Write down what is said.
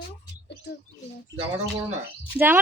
জামাটাও পরো না। জামা।